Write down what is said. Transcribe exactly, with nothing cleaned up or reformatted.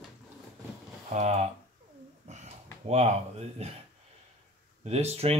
Uh, wow, this train.